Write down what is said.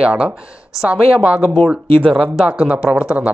ആണ് സമയമാകുമ്പോൾ ഇത് റദ്ദാക്കുന്ന പ്രവർത്തനം.